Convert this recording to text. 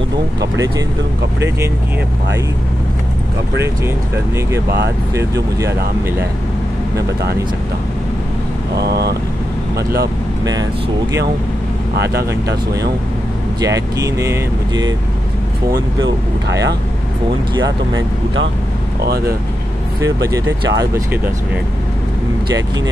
धोऊँ, कपड़े चेंज करूँ। कपड़े चेंज किए भाई, कपड़े चेंज करने के बाद फिर जो मुझे आराम मिला है मैं बता नहीं सकता। मतलब मैं सो गया हूँ, आधा घंटा सोया हूँ। जैकी ने मुझे फ़ोन पे उठाया, फ़ोन किया तो मैं उठा और फिर बजे थे 4:10। जैकी ने।